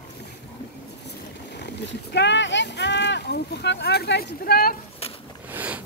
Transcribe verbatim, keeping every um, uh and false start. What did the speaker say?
Tussen K en A, overgang arbeidsdraf.